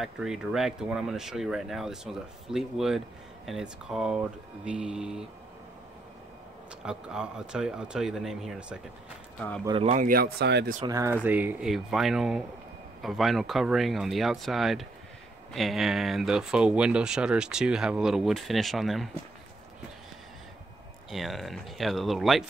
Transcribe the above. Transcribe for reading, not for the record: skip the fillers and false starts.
Factory Direct. The one I'm going to show you right now, this one's a Fleetwood, and it's called the, I'll tell you the name here in a second. But along the outside, this one has a vinyl covering on the outside, and the faux window shutters too have a little wood finish on them. And you have the little light.